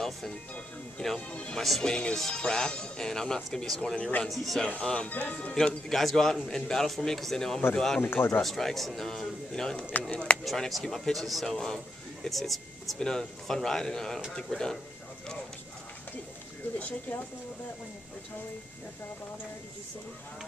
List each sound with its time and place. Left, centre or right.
0.9 s speech: centre
1.3 s speech: left
4.3 s a man's voice: centre
4.8 s speech: centre
5.1 s speech: left
5.9 s speech: centre
8.0 s speech: left
8.4 s speech: centre; by 10.3 s left
10.3 s speech: centre
12.3 s speech: centre
13.0 s speech: centre
16.7 s speech: left